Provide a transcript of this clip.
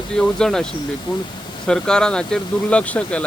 येवजण आशिल्ली, पूण सरकारान हाचेर दुर्लक्ष केलां.